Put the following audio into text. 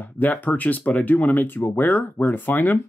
that purchase, but I do want to make you aware where to find them.